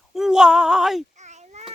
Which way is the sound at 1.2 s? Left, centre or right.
Right.